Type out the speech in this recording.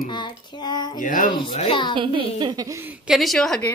Yum, right? Can you show again?